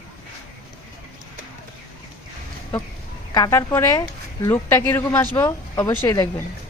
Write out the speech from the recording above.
তো কাটার পরে লুকটা কীরকম আসবো অবশ্যই দেখবেন।